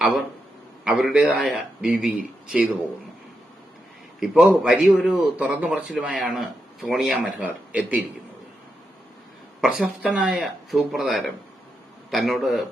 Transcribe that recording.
അവർ അവരുടേതായ രീതിയിൽ ചെയ്തു പോകുന്നു. ഇപ്പോൾ വലിയൊരു തുറന്നു പറച്ചിലുമായാണ് സോണിയ മൽഹാർ എത്തിയിരിക്കുന്നത്. പ്രശസ്തനായ സൂപ്പർതാരം തന്നോട്